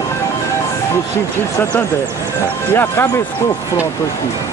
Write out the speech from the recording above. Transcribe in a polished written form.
No sentido de Santander. E acaba esse confronto aqui.